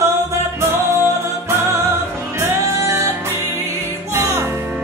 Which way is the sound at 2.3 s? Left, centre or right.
Right.